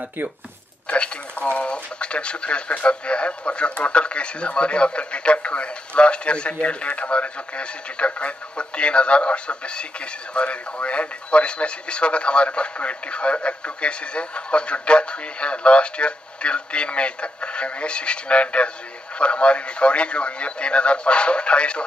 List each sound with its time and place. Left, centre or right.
0.8 s speech: left